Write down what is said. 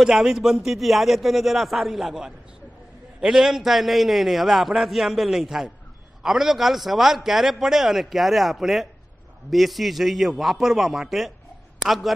આવી જ બનતી હતી, આજે તને જરા સારી લાગવાની. એટલે એમ થાય નહીં નહીં નહીં, હવે આપણાથી આંબેલ નહીં થાય. આપણે તો કાલ સવાર ક્યારે પડે અને ક્યારે આપણે બેસી જઈએ વાપરવા માટે. આ.